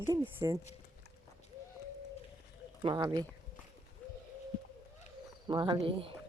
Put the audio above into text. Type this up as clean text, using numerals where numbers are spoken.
Misin? Mavi. Mavi.